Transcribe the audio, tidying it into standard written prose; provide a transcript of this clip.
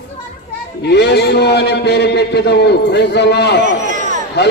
యేసు అని పేరు పెట్టెదవు. Praise the Lord.